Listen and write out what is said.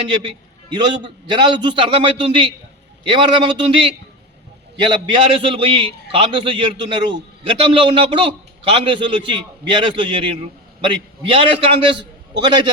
అని చెప్పి ఈరోజు జనాలు చూస్తే అర్థమవుతుంది. ఏమర్థమవుతుంది? ఇలా బీఆర్ఎస్ వాళ్ళు పోయి కాంగ్రెస్లో చేరుతున్నారు. గతంలో ఉన్నప్పుడు కాంగ్రెస్ వాళ్ళు వచ్చి బీఆర్ఎస్లో చేరినారు. మరి బీఆర్ఎస్ కాంగ్రెస్ ఒకటైతే.